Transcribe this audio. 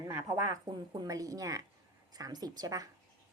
มาเพราะว่าคุณมะลิเนี่ย30ใช่ปะ